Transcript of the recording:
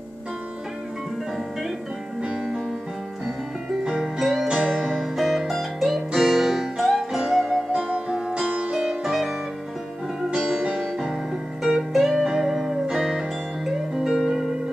(no speech)